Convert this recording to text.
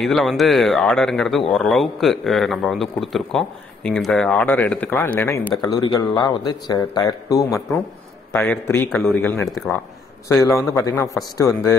இதில் வந்து ஆர்டருங்கிறது ஓரளவுக்கு நம்ம வந்து கொடுத்துருக்கோம். நீங்கள் இந்த ஆர்டர் எடுத்துக்கலாம், இல்லைன்னா இந்த கல்லூரிகள்லாம் வந்து டயர் 2 மற்றும் டயர் 3 கல்லூரிகள்னு எடுத்துக்கலாம். ஸோ இதில் வந்து பார்த்திங்கன்னா ஃபஸ்ட்டு வந்து